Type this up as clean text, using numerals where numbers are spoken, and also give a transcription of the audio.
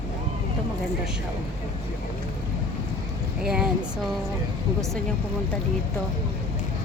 Ito maganda siya, oh. Ayan, so kung gusto niyo pumunta dito.